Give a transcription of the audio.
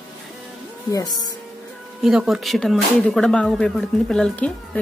Yes, ఇది ఒక work sheet అనమాట. ఇది కూడా బాగా ఉపయోగపడుతుంది పిల్లలకి.